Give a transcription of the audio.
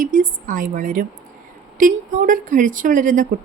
Babies ആയി വളരും. Tin powder കഴിച്ചു വളരുന്ന.